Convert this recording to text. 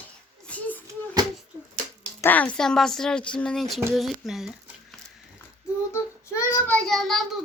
Siz Tamam, sen bastırarak çizmediğin için gözükmedi. Durdu. Şöyle bacağından.